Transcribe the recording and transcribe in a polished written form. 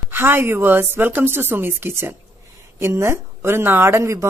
Hi viewers, welcome to Sumi's kitchen. ഇന്ന് ഒരു നാടൻ വിഭവം.